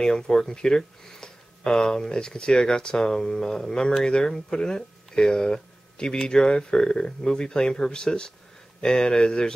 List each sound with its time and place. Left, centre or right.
0.0 s speech: centre